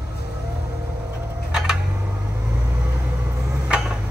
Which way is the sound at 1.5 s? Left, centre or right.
Centre.